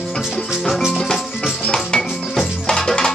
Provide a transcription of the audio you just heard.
(no speech)